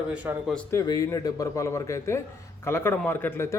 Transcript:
విషయానికి వస్తే 1070 రూపాయల వరకు అయితే కలకడ మార్కెట్లో అయితే.